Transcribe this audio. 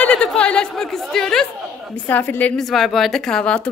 De paylaşmak istiyoruz. Misafirlerimiz var bu arada, kahvaltı.